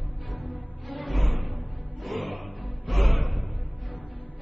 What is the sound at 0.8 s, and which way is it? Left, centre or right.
Music, centre.